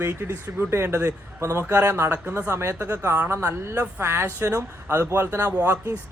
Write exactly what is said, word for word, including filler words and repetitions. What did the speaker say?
Wait distribute ചെയ്യേണ്ടത്. അപ്പൊ നമുക്കറിയാം, നടക്കുന്ന സമയത്തൊക്കെ കാണാൻ നല്ല ഫാഷനും അതുപോലെ തന്നെ ആ വാക്കിംഗ്.